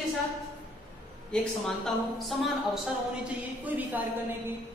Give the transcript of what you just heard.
के साथ एक समानता हो, समान अवसर होने चाहिए कोई भी कार्य करने की।